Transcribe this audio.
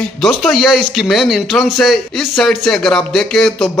दोस्तों यह इसकी मेन एंट्रेंस है। इस साइड से अगर आप देखें तो।